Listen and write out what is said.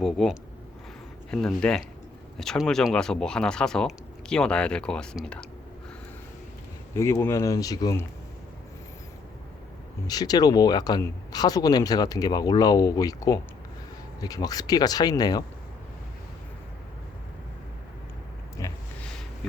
보고 했는데 철물점 가서 뭐 하나 사서 끼워 놔야 될 것 같습니다. 여기 보면은 지금 실제로 뭐 약간 하수구 냄새 같은 게 막 올라오고 있고 이렇게 막 습기가 차 있네요. 예.